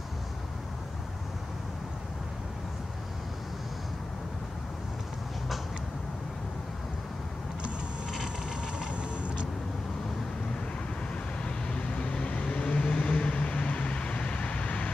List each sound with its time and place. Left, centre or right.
8.5 s vehicle: right
11.4 s vehicle: left